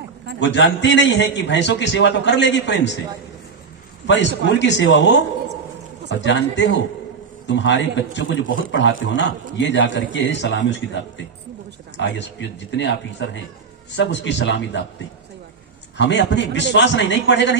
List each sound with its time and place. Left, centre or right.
0.4 s a man's voice: left
4.1 s a man's voice: left
16.0 s a man's voice: left